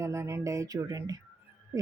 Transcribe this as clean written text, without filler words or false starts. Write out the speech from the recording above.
ఎలా నిండాయో చూడండి.